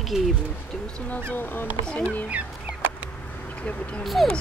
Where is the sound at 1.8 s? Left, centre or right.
Left.